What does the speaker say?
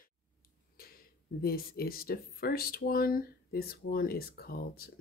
This is the first one. This one is called